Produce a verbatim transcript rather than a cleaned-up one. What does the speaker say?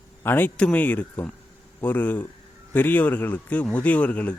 அனைத்துமே இருக்கும். ஒரு பெரியவர்களுக்கு, முதியவர்களுக்கு.